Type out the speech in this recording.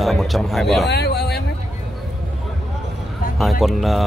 120 đồng. Hai con.